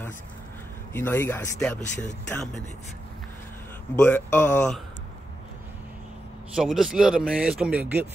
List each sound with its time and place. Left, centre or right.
0.9 s speech: centre
4.0 s speech: centre
6.5 s speech: centre